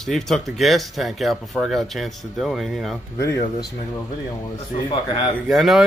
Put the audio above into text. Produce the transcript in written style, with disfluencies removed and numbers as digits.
Steve took the gas tank out before I got a chance to do any, you know, video this, make a little video on it. That's what fucking happened. Yeah, I know.